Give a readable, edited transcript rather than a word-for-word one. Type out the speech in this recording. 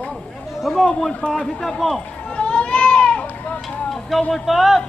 Come on, 1-5, hit that ball. Let's go, 1-5.